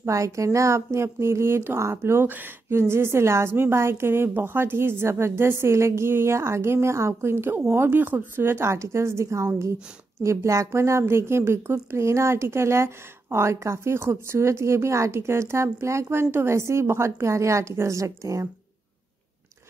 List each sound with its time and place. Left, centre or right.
0.0 s a woman's voice: right
2.2 s speech: right
2.7 s a woman's voice: right